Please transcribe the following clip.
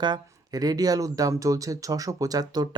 টাকা, রেডি আলুর দাম চলছে 675।